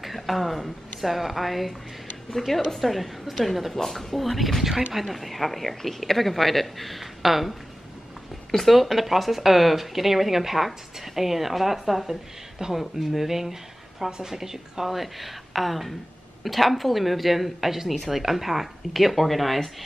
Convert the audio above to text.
So I was like, yeah, let's start another vlog. Oh, let me get my tripod now that I have it here. If I can find it. I'm still in the process of getting everything unpacked and all that stuff, and the whole moving process, I guess you could call it. I'm fully moved in. I just need to like unpack, get organized.